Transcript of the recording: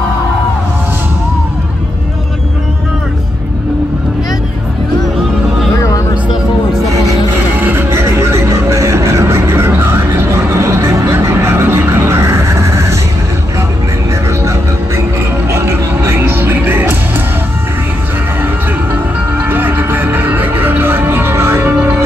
There you go, Emmer. Step forward, step on the edge of that. Getting ready for bed at a regular time is one of the most effective habits you can learn. David has probably never stopped to think what a wonderful thing sleep is. Dreams are normal too. Going to bed at a regular time each night.